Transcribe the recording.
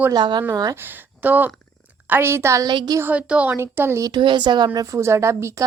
লাগানো হয়। তো আর এই তার লাগি হয়তো অনেকটা লেট হয়ে যায় আমরা পূজাটা। বিকাল।